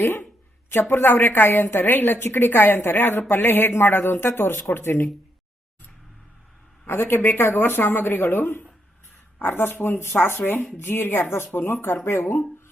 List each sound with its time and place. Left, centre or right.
0.0 s a woman's voice: left
6.8 s a woman's voice: left